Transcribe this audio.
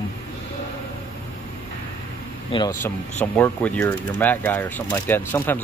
You know, some work with your mat guy or something like that. And sometimes